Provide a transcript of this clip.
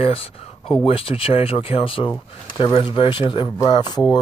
Guests who wish to change or cancel their reservations and provide full